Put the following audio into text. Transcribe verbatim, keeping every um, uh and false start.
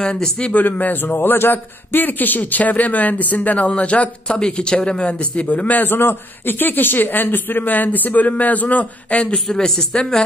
Mühendisliği bölüm mezunu olacak. Bir kişi çevre mühendisinden alınacak. Tabii ki çevre mühendisliği bölüm mezunu. İki kişi endüstri mühendisi bölüm mezunu. Endüstri ve sistem mühendisliği.